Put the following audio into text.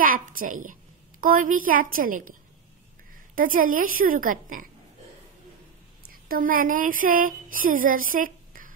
Cap चाहिए, कोई भी कैप चलेगी। तो चलिए शुरू करते हैं। तो मैंने इसे सीजर से।